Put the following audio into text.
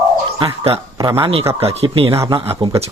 อ่ะก็ประมาณนี้ครับกับคลิปนี้นะครับเนาะอ่ะผมก็จะ